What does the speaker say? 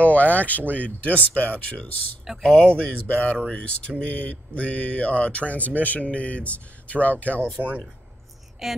Actually dispatches all these batteries to meet the transmission needs throughout California. And